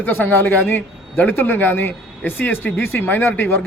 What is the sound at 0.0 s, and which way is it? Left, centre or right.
A man's voice, left.